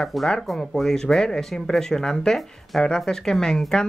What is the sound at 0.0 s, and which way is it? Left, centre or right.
Speech, centre.